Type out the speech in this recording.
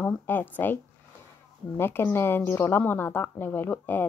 اتاي، ما كنديروا لا موناضه لا والو.